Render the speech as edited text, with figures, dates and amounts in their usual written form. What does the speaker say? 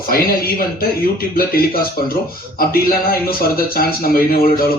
Final ஈவெண்ட்டை யூடியூப்ல telecast பண்ணுறோம். அப்படி இல்லைன்னா இன்னும் ஃபர்தர் சான்ஸ் நம்ம இன்னும் எவ்வளோ டெவலப்.